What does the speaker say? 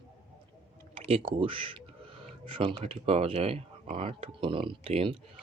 21 সংখ্যাটি পাওয়া যায় 8 গুণন 3।